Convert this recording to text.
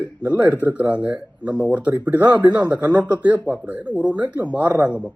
நல்லா எடுத்திருக்கிறாங்க. நம்ம ஒருத்தர் இப்படிதான் அப்படின்னா அந்த கண்ணோட்டத்தையே பார்க்கக்கூடாது. ஏன்னா ஒரு ஒரு நேரத்தில் மாறுறாங்க மக்கள்.